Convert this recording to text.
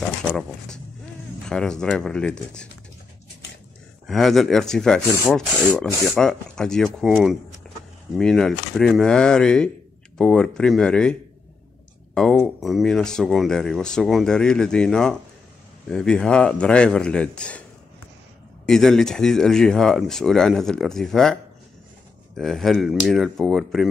10 فولت خارج driver ليدات. هذا الارتفاع في الفولت أيها الأصدقاء قد يكون من ال primary، power primary، أو من ال secondary، وال secondary لدينا بها driver LED. إذا لتحديد الجهة المسؤولة عن هذا الارتفاع، هل من ال power.